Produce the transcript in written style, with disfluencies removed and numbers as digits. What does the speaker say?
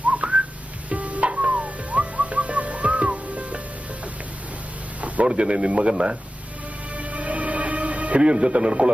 ನೋಡ್ದೇನೆ ನಿನ್ ಮಗನ್ನ ಹಿರಿಯರ ಜೊತೆ ನಡ್ಕೊಳ್ಳೋ.